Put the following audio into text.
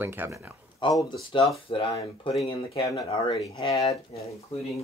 Cabinet now. All of the stuff that I'm putting in the cabinet I already had, including